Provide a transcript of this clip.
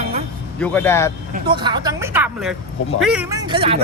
อยู่กับแดด ตัวขาวจังไม่ดำเลย ผมเหรอ พี่แม่งขยัน